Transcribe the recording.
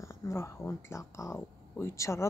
نروحوا ونتلاقاو ويتشرط.